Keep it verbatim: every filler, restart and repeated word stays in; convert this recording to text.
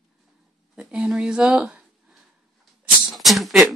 The end result. Stupid.